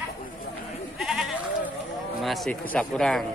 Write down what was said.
Masih bisa kurang.